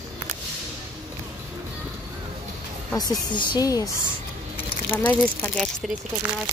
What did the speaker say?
Nossa, esses dias, tava mais um espaguete 3,59.